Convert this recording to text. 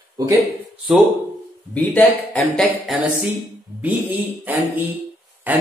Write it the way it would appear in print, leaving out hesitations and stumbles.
Okay, so BTech, MTech, MSc, BE, ME,